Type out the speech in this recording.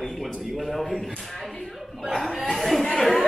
You went to UNLV. I did not. Wow.